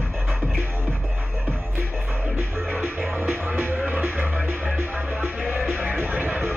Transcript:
(no speech)